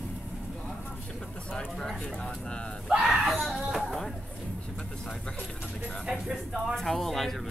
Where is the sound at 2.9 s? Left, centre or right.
Centre.